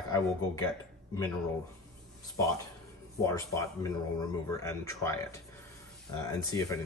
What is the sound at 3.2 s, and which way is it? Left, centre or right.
Speech, centre.